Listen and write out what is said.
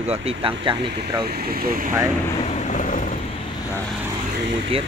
ក៏ទីតាំងចាស់នេះគេត្រូវជួសជុលថែមបាទមួយទៀត។